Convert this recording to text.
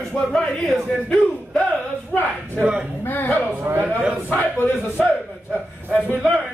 What right is and does right. Right. Hello, somebody. A disciple is a servant. As we learn.